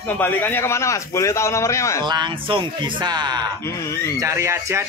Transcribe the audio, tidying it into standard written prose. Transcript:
Kembalikannya kemana, Mas? Boleh tahu nomornya, Mas? Langsung bisa. Cari aja.